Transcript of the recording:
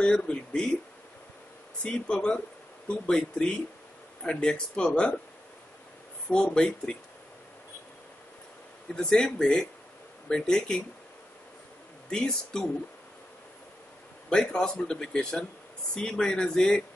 Will be c power 2 by 3 and x power 4 by 3. In the same way, by taking these two by cross multiplication, c minus a.